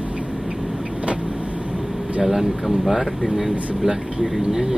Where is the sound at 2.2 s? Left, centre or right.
Centre.